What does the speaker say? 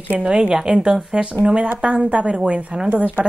Diciendo ella. Entonces no me da tanta vergüenza, ¿no? Entonces para